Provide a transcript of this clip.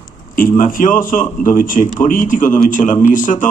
Il mafioso, dove c'è il politico, dove c'è l'amministratore.